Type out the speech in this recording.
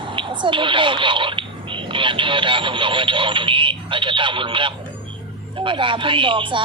สรุปเลข บอกงานเทวดาเพิ่นบอกว่าจะออกตัวนี้ อาจจะสร้างบุญครับ เทวดาเพิ่นบอก